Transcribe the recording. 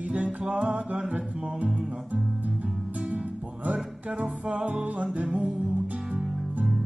Tiden klagar rätt många på mörker och fallande mod.